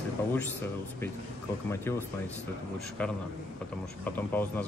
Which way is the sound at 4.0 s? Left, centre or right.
Centre.